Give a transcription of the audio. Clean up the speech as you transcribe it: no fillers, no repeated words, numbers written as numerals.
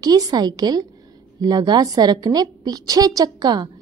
की साइकिल लगा सरकने पीछे चक्का।